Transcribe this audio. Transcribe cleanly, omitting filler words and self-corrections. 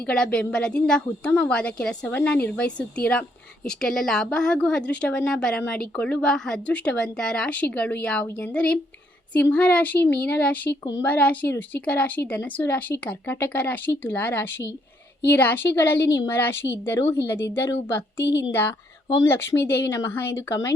ಬೆಂಬಲದಿಂದ ಉತ್ತಮವಾದ ಕೆಲಸವನ್ನು ನಿರ್ವಹಿಸುತ್ತೀರಾ. ಇಷ್ಟೆಲ್ಲ ಲಾಭ ಹಾಗೂ ಅದೃಷ್ಟವನ್ನು ಬರಮಾಡಿಕೊಳ್ಳುವ ಅದೃಷ್ಟವಂತ ರಾಶಿಗಳು ಯಾವುವು ಎಂದರೆ ಸಿಂಹರಾಶಿ, ಮೀನರಾಶಿ, ಕುಂಭರಾಶಿ, ವೃಶ್ಚಿಕ ರಾಶಿ, ಧನಸ್ಸು ರಾಶಿ, ಕರ್ಕಾಟಕ ರಾಶಿ, ತುಲಾರಾಶಿ. ಈ ರಾಶಿಗಳಲ್ಲಿ ನಿಮ್ಮ ರಾಶಿ ಇದ್ದರೂ ಇಲ್ಲದಿದ್ದರೂ ಭಕ್ತಿಯಿಂದ ಓಂ ಲಕ್ಷ್ಮೀದೇವಿ ನಮಃ ಎಂದು ಕಮೆಂಟ್.